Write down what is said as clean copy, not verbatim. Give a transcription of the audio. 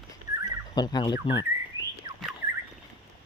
ค่อนข้างลึกมาก